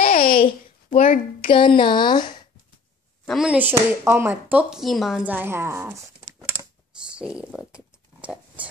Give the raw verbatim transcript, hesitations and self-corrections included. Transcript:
Today, we're gonna, I'm gonna show you all my Pokemons I have. Let's see, look at that.